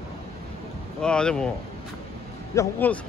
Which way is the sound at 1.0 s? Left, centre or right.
Centre.